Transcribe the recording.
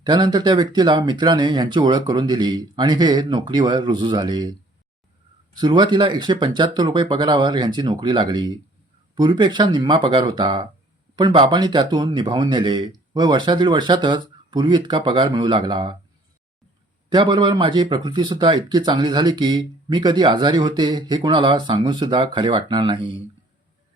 त्यानंतर त्या व्यक्तीला मित्राने यांची ओळख करून दिली आणि हे नोकरीवर रुजू झाले. सुरुवातीला 175 रुपये पगारावर यांची नोकरी लागली. पूर्वीपेक्षा निम्मा पगार होता, पण बाबांनी त्यातून निभावून नेले व वर्षा दीड वर्षातच पूर्वी इतका पगार मिळू लागला. त्याबरोबर माझी प्रकृतीसुद्धा इतकी चांगली झाली की मी कधी आजारी होते हे कोणाला सांगूनसुद्धा खरे वाटणार नाही.